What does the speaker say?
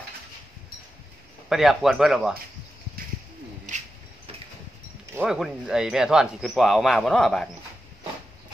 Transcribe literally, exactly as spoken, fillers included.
ปลาแดกขวดเบิดแล้วบ่ โอ้ยคุณไอ้แม่ท่อนสิขึ้นป่าเอามาบ่เนาะบาดนี้